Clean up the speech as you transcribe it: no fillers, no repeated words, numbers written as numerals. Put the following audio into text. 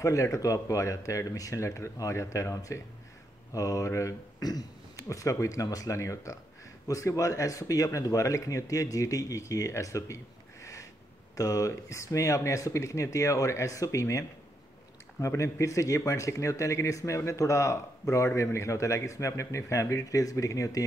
Offer letter तो आपको आ जाता है, एडमिशन लेटर आ जाता है आराम से, और उसका कोई इतना मसला नहीं होता। उसके बाद SOP आपने दोबारा लिखनी होती है, GTE की SOP। तो इसमें आपने SOP लिखनी होती है और SOP में आपने फिर से ये पॉइंट्स लिखने होते हैं, लेकिन इसमें आपने थोड़ा ब्रॉड वे में लिखना होता है। लाइक इसमें आपने अपनी फैमिली डिटेल्स भी लिखनी होती है।